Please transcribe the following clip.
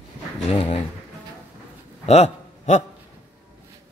ها ها.